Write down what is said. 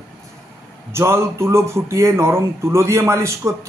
জল তুলো ফুটিয়ে নরম তুলো দিয়ে মালিশ করতে।